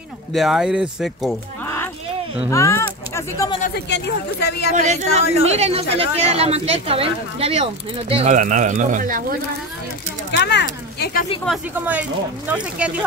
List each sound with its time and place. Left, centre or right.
0.3 s speech: centre
2.5 s speech: centre
3.6 s speech: left
4.7 s speech: right
10.3 s speech: left
11.4 s speech: centre